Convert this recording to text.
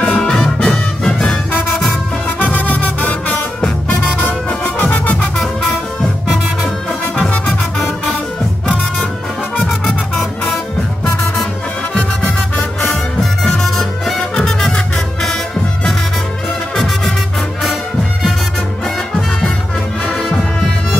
(no speech)